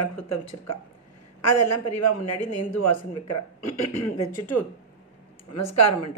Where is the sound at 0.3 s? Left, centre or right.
Left.